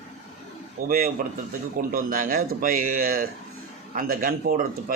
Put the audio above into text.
உபயோகப்படுத்துறதுக்கு கொண்டு வந்தாங்க. துப்பாக்கி, அந்த கன் பவுடர் துப்பாக்கி.